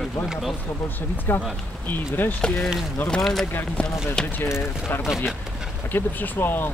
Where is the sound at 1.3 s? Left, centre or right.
Left.